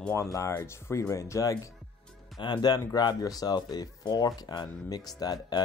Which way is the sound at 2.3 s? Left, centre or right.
Left.